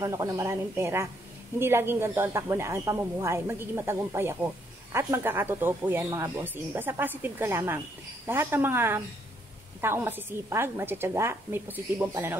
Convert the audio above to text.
Ako ng maraming pera. Hindi laging ganito ang takbo na aking pamumuhay. Magiging matagumpay ako. At magkakatotoo po yan, mga bossing. Basta positive ka lamang. Lahat ng mga taong masisipag, matsatsaga, may positibong pananaw.